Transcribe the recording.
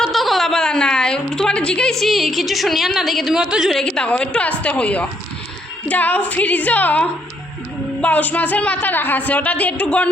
তো গলা বালা নাই, তোমার জিগাইছি কিছু শুনিয়ার না দেখি তুমি অত জোরে কিতা কও, একটু আস্তে কইও। যাও, ফ্রিজও বাউশ মাছের মাথা রাখা আছে, ওটা দিয়ে একটু।